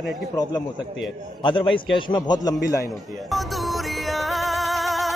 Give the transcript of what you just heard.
की प्रॉब्लम हो सकती है, अदरवाइज कैश में बहुत लंबी लाइन होती है।